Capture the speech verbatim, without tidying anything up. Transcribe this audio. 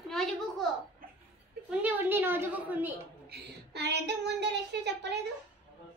Note book ఉంది ఉంది note book ఉంది. మరి ఎందుకు ముందు లిస్ట్ చెప్పలేదు?